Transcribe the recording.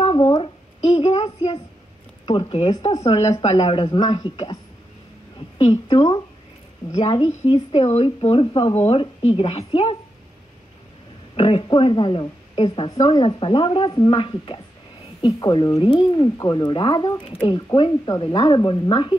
Favor y gracias, porque estas son las palabras mágicas. ¿Y tú ya dijiste hoy por favor y gracias? Recuérdalo, estas son las palabras mágicas. Y colorín colorado, el cuento del árbol mágico.